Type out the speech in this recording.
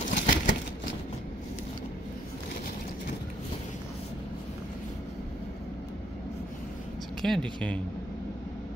It's a candy cane.